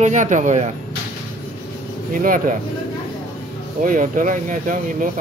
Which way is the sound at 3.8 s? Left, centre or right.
Right.